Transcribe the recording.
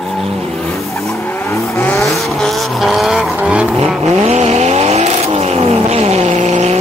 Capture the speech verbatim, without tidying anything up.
(no speech)